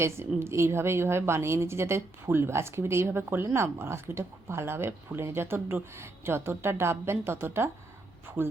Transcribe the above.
এইভাবে এইভাবে বানিয়ে নিচ্ছি যাতে ফুলবে। আইসক্রিমটা এইভাবে করলে না আইসক্রিমটা খুব ভালোভাবে ফুলে, যতটা ডাববেন ততটা ফুল।